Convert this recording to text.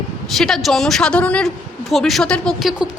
সেটা জনসাধারণের ভবিষ্যতের পক্ষে খুব।